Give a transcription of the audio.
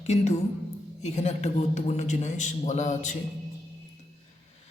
কিন্তু এখানে একটা গুরুত্বপূর্ণ জিনিস বলা আছে।